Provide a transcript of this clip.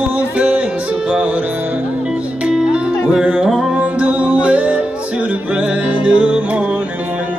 Things about us. We're on the way to the brand new morning. When